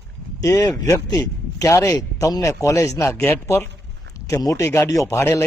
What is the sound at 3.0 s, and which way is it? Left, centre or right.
Speech, left.